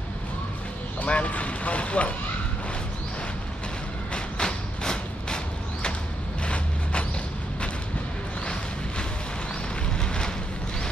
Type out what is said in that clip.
ประมาณ 4 เท่าช่วง